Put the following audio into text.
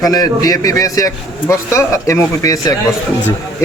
এখানে ডিএপি পেয়েছি এক বস্তা আর এমওপি পেয়েছি এক বস্তা। জি।